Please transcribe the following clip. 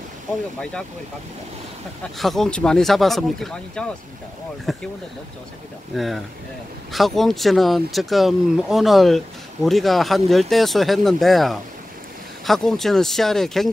고기도 많이 잡고 갑니다. 학공치 많이 잡았습니까? 학공치 많이 잡았습니다. 오늘 뭐 기분도 너무 좋습니다. 예. 예. 학공치는 지금 오늘 우리가 한 열대수 했는데 학공치는 씨알이 굉장히